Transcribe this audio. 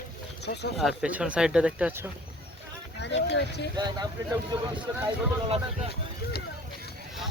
আর পেছন সাইডটা দেখতে পাচ্ছ। দেখতে পাচ্ছি।